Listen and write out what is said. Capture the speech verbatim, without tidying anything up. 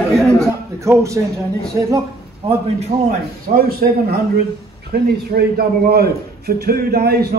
He rings up the call centre and he said, look, I've been trying, it's oh seven hundred twenty-three double oh for two days.